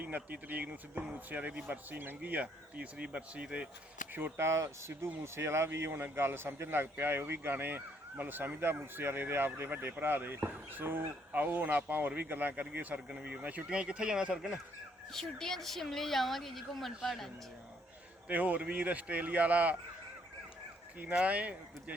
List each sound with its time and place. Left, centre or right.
0.0 s speech: right
4.1 s speech: right; by 14.6 s centre
15.1 s speech: centre
18.3 s speech: right
21.0 s speech: centre